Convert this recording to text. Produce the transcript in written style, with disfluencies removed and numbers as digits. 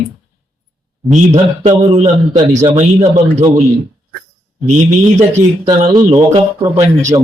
నీ భక్తవరులంత నిజమైన బంధువుల్, నీ మీద కీర్తనలు లోక ప్రపంచం.